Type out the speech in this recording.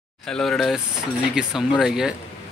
Hello Riders, Suzuki ಸಮುರೈಗೆ.